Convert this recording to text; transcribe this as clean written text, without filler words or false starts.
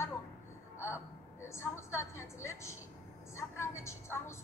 რომ 70-იან წლებში საფრანგეთში.